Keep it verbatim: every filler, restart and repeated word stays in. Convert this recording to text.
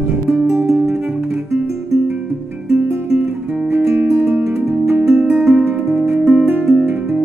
(no speech)